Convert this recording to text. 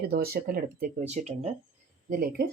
ഒരു ദോശക്കല്ല് അടുപ്പത്തേക്ക് വെച്ചിട്ടുണ്ട്. ഇതിലേക്ക്